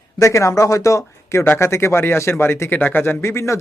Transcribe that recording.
দেখেন, আমরা হয়তো কেউ ঢাকা থেকে বাড়ি আসেন, বাড়ি থেকে ঢাকা যান, বিভিন্ন।